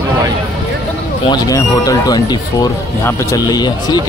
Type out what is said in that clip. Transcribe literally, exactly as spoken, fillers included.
पहुंच गए hotel twenty four, यहाँ पे चल रही है श्री।